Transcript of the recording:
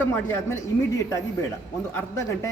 ಮಾಡಿ ಆದಮೇಲೆ ಇಮಿಡಿಯೇಟ್ ಆಗಿ ಬೇಡ, ಒಂದು ಅರ್ಧ ಗಂಟೆ.